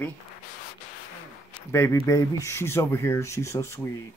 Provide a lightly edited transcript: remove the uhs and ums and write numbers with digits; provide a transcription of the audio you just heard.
Baby, baby, she's over here. She's so sweet.